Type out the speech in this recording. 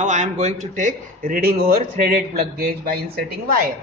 Now I am going to take reading over threaded plug gauge by inserting wire.